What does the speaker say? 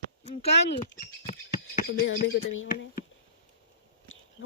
Kani. Ame, ame ko tami one.